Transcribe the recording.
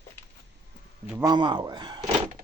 Dwa małe.